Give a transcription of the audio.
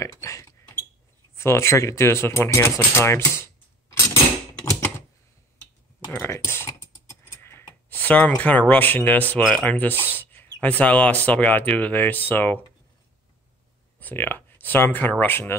It's a little tricky to do this with one hand sometimes. Alright. Sorry I'm kind of rushing this, but I just had a lot of stuff I gotta do today, so yeah. Sorry I'm kind of rushing this.